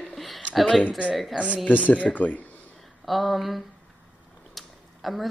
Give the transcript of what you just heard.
I like dick. I'm needy. Specifically. I'm really